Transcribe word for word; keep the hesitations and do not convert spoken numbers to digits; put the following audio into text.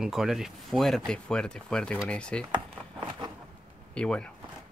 Colores fuerte, fuerte, fuerte con ese. Y bueno.